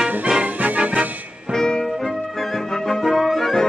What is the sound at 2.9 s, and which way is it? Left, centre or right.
Music, centre.